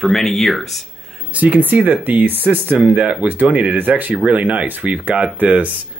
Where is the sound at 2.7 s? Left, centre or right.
Right.